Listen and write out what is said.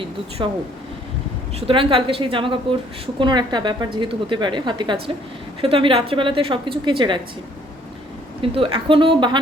বিদ্যুৎ সহ। সুতরাং কালকে সেই জামা কাপড় শুকোনোর একটা ব্যাপার যেহেতু হতে পারে হাতে কাচলে, সেহেতু আমি রাত্রেবেলাতে সব কিছু কেচে রাখছি। কিন্তু এখনও।